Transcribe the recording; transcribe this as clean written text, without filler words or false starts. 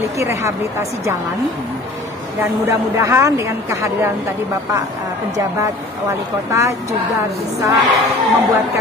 Memiliki rehabilitasi jalan dan mudah-mudahan dengan kehadiran tadi Bapak penjabat wali kota juga bisa membuatkan.